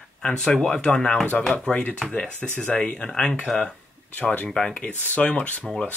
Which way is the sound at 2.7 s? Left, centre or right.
Left.